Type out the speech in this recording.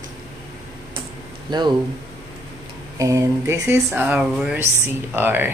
Hello. And this is our CR.